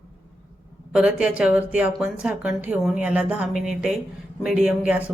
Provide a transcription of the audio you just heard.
परत याच्यावरती आपण झाकण ठेवून याला 10 मिनिटे मीडियम गॅस.